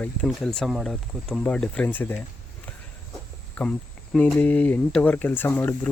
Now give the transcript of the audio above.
ರೈತನ ಕೆಲಸ ಮಾಡೋದಕ್ಕೂ ತುಂಬ ಡಿಫ್ರೆನ್ಸ್ ಇದೆ. ಕಂಪ್ನೀಲಿ 8 ಅವರ್ ಕೆಲಸ ಮಾಡಿದ್ರು.